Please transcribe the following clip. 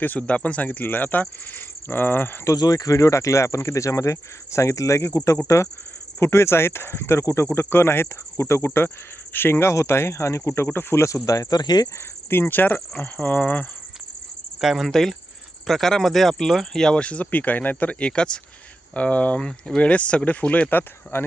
ते सुद्धा आपण सांगितलेलं आहे. आता तो जो एक व्हिडिओ टाकलेला आहे आपण की त्याच्यामध्ये सांगितलेलं आहे की कुठं कुठं फुटवेच आहेत, तर कुठं कुठं कण आहेत, कुठं कुठं शेंगा होत आहे आणि कुठं कुठं फुलंसुद्धा आहे. तर हे 3-4 काय म्हणता येईल प्रकारामध्ये आपलं यावर्षीचं पीक आहे. नाहीतर एकाच वेळेस सगळे फुलं येतात आणि.